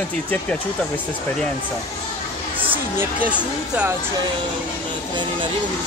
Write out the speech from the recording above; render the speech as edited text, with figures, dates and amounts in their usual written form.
Ti è piaciuta questa esperienza? Sì, mi è piaciuta, c'è un treno in arrivo, quindi.